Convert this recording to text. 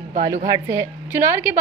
बालूघाट से है। चुनार के।